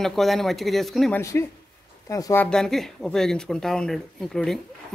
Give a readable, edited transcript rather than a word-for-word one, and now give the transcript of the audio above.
ఒక్కోదాన్ని మచ్చిక చేసుకుని మనిషి తన స్వార్థానికి ఉపయోగించుకుంటూ ఉన్నాడు, ఇంక్లూడింగ్.